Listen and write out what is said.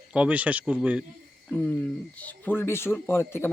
কবে শেষ করবে? ফুল বিশুর পরের থেকে।